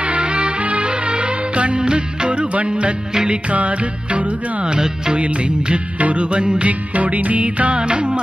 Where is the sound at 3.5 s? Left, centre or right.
Right.